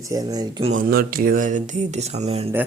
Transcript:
ചെയ്യുന്നതായിരിക്കും. 1 തൊട്ട് 20 തീയതി സമയമുണ്ട്.